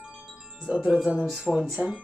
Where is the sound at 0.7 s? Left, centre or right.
Centre.